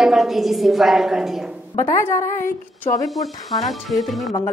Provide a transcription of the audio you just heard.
पर तेजी से वायरल कर दिया। बताया जा रहा है कि चौबेपुर थाना क्षेत्र में